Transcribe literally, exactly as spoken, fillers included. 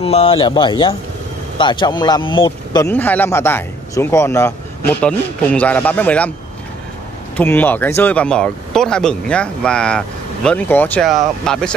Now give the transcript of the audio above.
Lẻ bảy nhá. Tải trọng là một tấn hai mươi lăm hạ tải xuống còn một tấn, thùng dài là ba mét mười lăm. Thùng mở cánh rơi và mở tốt hai bửng nhá, và vẫn có che ba biết.